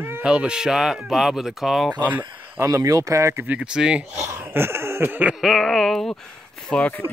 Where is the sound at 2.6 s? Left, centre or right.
Right.